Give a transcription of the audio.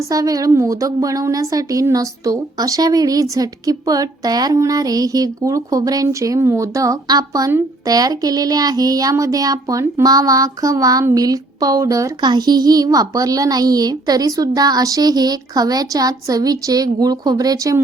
असा वेळ मोदक बनवण्यासाठी नसतो. अशा वेळी झटकीपट तयार होणारे हे गुळ खोबऱ्यांचे मोदक आपण तयार केलेले आहे. यामध्ये आपण मावा, खवा, मिल्क पावडर काहीही वापरलं नाहीये, तरी सुद्धा असे हे खव्याच्या चवीचे गुळ खोबऱ्याचे.